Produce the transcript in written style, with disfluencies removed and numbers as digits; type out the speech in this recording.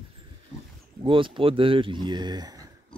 Gospodărie.